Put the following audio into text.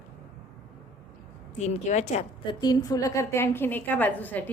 3 किंवा 4, तर 3 फुलं करते आणखीन एका बाजूसाठी.